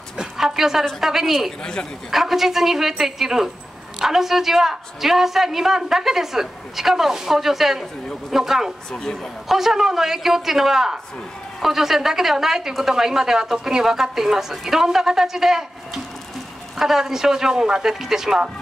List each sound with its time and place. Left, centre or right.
0.2 s a sound: centre
1.0 s a woman's voice: centre
1.6 s a woman's voice: centre
2.0 s a woman's voice: centre
8.9 s a woman's voice: centre
9.5 s a woman's voice: centre
16.7 s a woman's voice: centre